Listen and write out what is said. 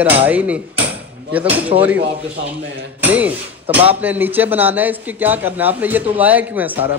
रहा ही नहीं, ये तो कुछ और ही आपके सामने है। नहीं तब आपने नीचे बनाना है, इसके क्या करना है? आपने ये तुड़वाया क्यों है सारा?